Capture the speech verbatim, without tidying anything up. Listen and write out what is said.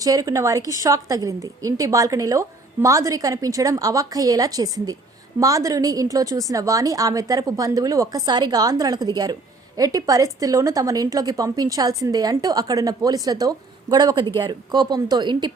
చేరుకున్న వారికి షాక్ తగిలింది. ఇంటి బాల్కనీలో మాధురి కనిపించడం అవాక్కయ్యేలా చేసింది. మాధురిని ఇంట్లో చూసిన వాణి, ఆమె తరపు బంధువులు ఒక్కసారిగా ఆందోళనకు దిగారు. ఎట్టి పరిస్థితుల్లోనూ తమను ఇంట్లోకి పంపించాల్సిందే అంటూ అక్కడున్న పోలీసులతో గొడవకు దిగారు. కోపంతో ఇంటి